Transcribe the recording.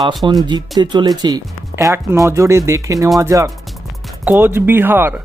আসন জিততে চলেছে, এক নজরে দেখে নেওয়া যাক। কোচবিহার।